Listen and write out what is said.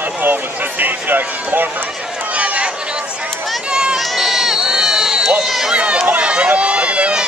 Along with 15, Jackson Parker. Loss of 3 on the play, bring up second down.